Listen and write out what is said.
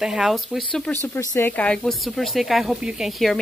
The house. We're super, super sick. I was super sick. I hope you can hear me.